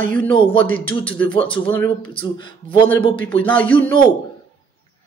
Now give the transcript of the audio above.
You know what they do to vulnerable people. Now you know.